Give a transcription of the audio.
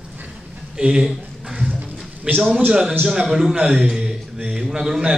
Me llamó mucho la atención la columna de una columna de